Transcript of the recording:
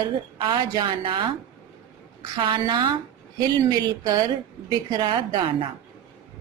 आ जाना, खाना हिल मिल कर बिखरा दाना।